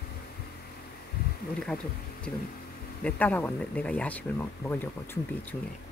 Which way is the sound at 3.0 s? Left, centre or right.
Centre.